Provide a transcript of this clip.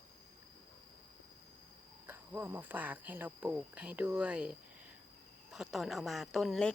เขาเอามาฝากให้เราปลูกให้ด้วย พอตอนเอามาต้นเล็ก